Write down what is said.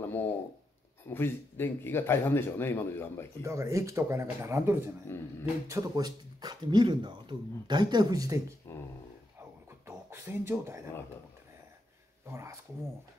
もう富士電機が大半でしょうね、今の自動販売機。だから駅とかなんか並んどるじゃない。でちょっとこう買って見るんだと、大体富士電機。あ、俺これ独占状態だなと思ってね。だからあそこも。